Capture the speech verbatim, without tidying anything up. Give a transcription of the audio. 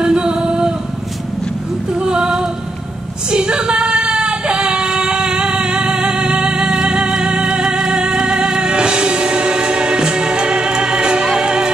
のこと死ぬまで。